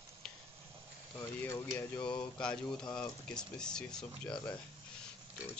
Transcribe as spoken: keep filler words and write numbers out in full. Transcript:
तो ये हो गया जो काजू था, किशमिश ये सब जा रहा है। तो।